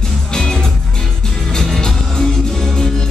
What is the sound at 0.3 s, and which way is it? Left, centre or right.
Music, centre.